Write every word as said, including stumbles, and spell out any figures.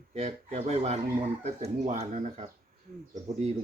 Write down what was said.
แกแกไหว้วานลุงมนตั้งแต่เมื่อวานแล้วนะครับ แต่พอดีลุง